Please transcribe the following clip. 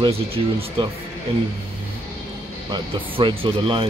Residue and stuff in like the threads or the lines.